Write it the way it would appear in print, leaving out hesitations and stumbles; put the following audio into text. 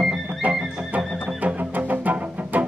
(no speech)